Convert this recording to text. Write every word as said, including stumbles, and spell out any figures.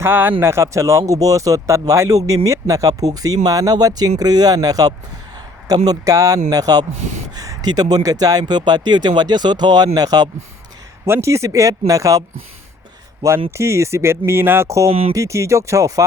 ทานนะครับ ฉลองอุโบสถตัดหวายลูกนิมิตนะครับ ผูกสีมาณวัดเชียงเครือนะครับ กำหนดการนะครับ ที่ตำบลกระจายอำเภอป่าติ้วจังหวัดยโสธรนะครับ วันที่ สิบเอ็ด นะครับ วันที่ สิบเอ็ด มีนาคม พิธียกช่อฟ้า